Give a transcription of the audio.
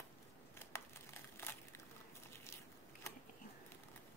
Okay.